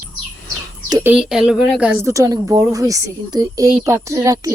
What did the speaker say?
তো এই অ্যালোভেরা গাছ দুটো অনেক বড় হয়েছে, কিন্তু এই পাত্রে রাখলে।